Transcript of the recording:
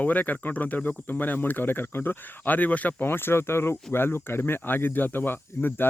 ಅವರೇ ಕರ್ಕೊಂಡ್ರು ಅಂತ ಹೇಳ್ಬೇಕು. ತುಂಬಾ ಅಮೌಂಟ್ಗೆ ಅವರೇ ಕರ್ಕೊಂಡ್ರು. ಆದ್ರೆ ಈ ವರ್ಷ ಪವನ್ ಶೆರಾವತ್ ಅವರು ವ್ಯಾಲ್ಯೂ ಕಡಿಮೆ ಆಗಿದೆಯಾ ಅಥವಾ ಇನ್ನೂ ಜಾಸ್ತಿ.